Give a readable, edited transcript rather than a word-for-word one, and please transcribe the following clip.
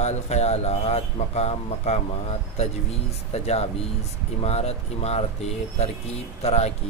ख़यालात, मकाम मकामात, तजवीज़ तजावीज़, इमारत इमारतें, तरकीब तराकीब।